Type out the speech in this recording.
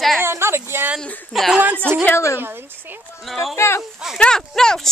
Man, not again. No. Who wants to kill him? No. No. No. No.